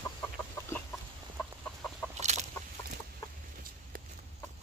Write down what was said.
(no speech)